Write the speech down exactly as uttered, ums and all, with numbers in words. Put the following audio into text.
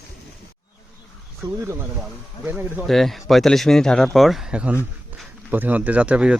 পঁয়তাল্লিশ মিনিট হাঁটার পর এখন পথিমধ্যে যাত্রা বিরতি।